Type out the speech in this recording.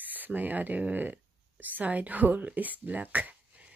My other side hole is black.